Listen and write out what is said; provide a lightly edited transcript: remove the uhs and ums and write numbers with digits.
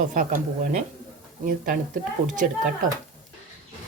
ഓഫാക്കാൻ പോവുകയാണ്. ഇനി തണുത്തിട്ട് പൊടിച്ചെടുക്കാം കേട്ടോ.